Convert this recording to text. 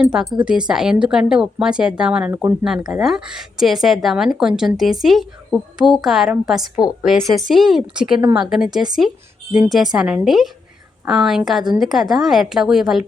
పక్కకు తీసా, ఎందుకంటే ఉప్మా చేద్దామని అనుకుంటున్నాను కదా, చేసేద్దామని కొంచెం తీసి ఉప్పు కారం పసుపు వేసేసి చికెన్ మగ్గనిచ్చేసి దించేసానండి. ఇంకా అది ఉంది కదా, ఎట్లాగో ఇవాళ.